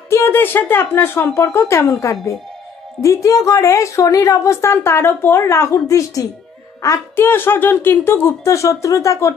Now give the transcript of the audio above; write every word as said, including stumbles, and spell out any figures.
আত্মীয়দের সাথে আপনার সম্পর্ক কেমন কাটবে? দ্বিতীয় ঘরে শনির অবস্থান, তার ওপর রাহুর দৃষ্টি। আত্মীয় স্বজন কিন্তু গুপ্ত শত্রুতা।